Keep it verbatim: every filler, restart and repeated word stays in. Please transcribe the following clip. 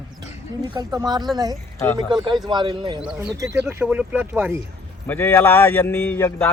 Chemical तर मारलं नाही. केमिकल काहीच मारेल नाही याला. पण मग त्याच्यापेक्षा बोललं प्लॉट भारी आहे. म्हणजे याला यांनी एक.